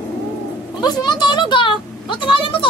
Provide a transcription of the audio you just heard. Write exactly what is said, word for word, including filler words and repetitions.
Ang boss mo matulog ah! Ba't wala mo to?